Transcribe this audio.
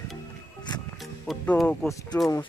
কত কষ্ট।